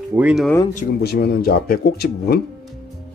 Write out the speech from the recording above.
오이는 지금 보시면은 이제 앞에 꼭지 부분.